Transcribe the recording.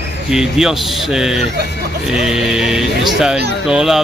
Que Dios está en todo lado.